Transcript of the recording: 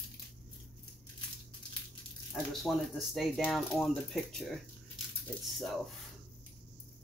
I just wanted to stay down on the picture itself.